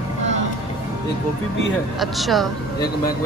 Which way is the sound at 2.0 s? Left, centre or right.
Centre.